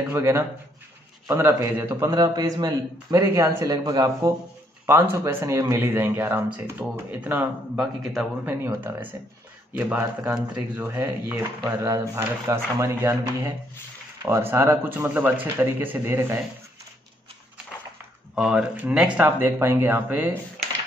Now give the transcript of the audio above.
लगभग है ना 15 पेज है, तो 15 पेज में मेरे ख्याल से लगभग आपको 500 क्वेश्चन ये मिल ही जाएंगे आराम से। तो इतना बाकी किताबों में नहीं होता वैसे। ये भारत का अंतरिक्ष जो है, ये भारत का सामान्य ज्ञान भी है और सारा कुछ मतलब अच्छे तरीके से दे रखा है। और नेक्स्ट आप देख पाएंगे यहाँ पे।